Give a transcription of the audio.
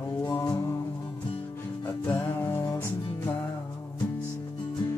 Walk 1,000 miles.